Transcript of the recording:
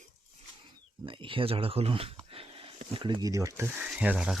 नाही, ह्या झाडाखालून इकडे गेली वाटतं ह्या झाडा.